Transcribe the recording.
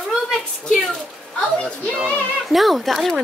Rubik's Cube. Oh, yeah. No, the other one.